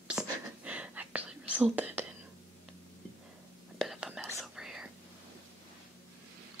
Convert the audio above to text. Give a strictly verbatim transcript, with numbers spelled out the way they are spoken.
Actually resulted in a bit of a mess over here.